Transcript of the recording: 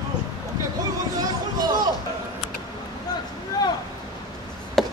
오케이, 골 먼저, 골 먼저.